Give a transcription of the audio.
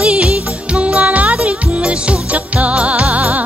Моңланадыр күңел шул чакта.